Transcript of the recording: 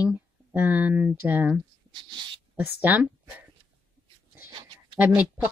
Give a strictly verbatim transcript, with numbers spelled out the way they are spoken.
And uh, a stamp. I made pockets.